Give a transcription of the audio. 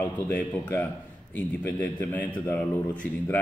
Auto d'epoca, indipendentemente dalla loro cilindrata.